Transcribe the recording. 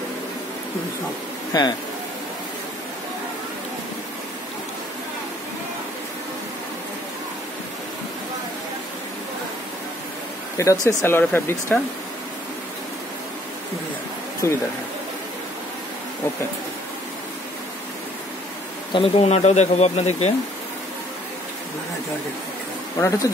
হ্যাঁ, এটা হচ্ছে সালোয়ারের ফ্যাব্রিক্সটা, চুড়িদার। হ্যাঁ, ওকে। তো আমি একটু ওনাটাও দেখাবো আপনাদেরকে। ওনাটা হচ্ছে।